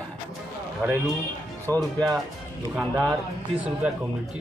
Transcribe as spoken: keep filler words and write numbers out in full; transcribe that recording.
घरेलू सौ रुपया दुकानदार, तीस रुपया कम्युनिटी।